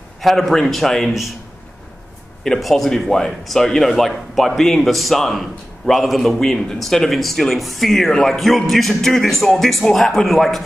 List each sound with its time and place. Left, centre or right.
0.2 s a man's voice: centre
2.4 s a man's voice: centre